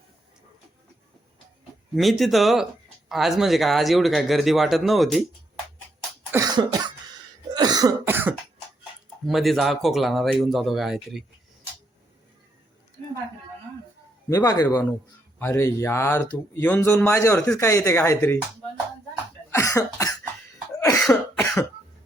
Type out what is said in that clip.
मी तिथं आज म्हणजे काय, आज एवढी काय गर्दी वाटत नव्हती. मध्ये जा खोकला येऊन जातो काहीतरी. तुम्ही भाकरी बनवा ना. मी भाकरी बनवू? अरे यार, तू येऊन जाऊन माझ्यावरतीच काय येते काहीतरी. बनवा जा ना.